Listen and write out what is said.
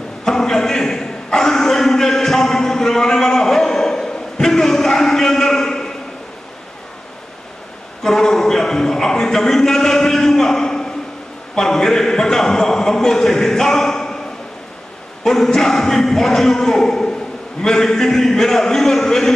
हम कहते हैं अगर कोई मुझे अच्छा मित्र दिलवाने वाला हो, हिंदुस्तान के अंदर करोड़ों रुपया दूंगा, अपनी जमीन जायदाद बेच दूंगा, पर मेरे बचा हुआ अंगों से हिस्सा उन जख्मी फौजियों को, मेरी किडनी, मेरा लीवर, मेरी।